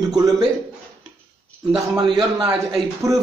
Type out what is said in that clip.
Ko lëmbe, ndax man yor naa ci ay preuve.